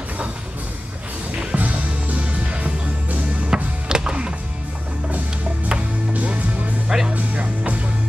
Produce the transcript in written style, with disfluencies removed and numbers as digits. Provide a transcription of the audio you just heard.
Ready? Yeah.